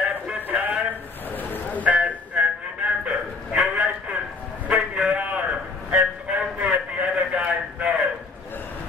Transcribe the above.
Have a good time, and remember, your right to swing your arm ends only at the other guy's nose.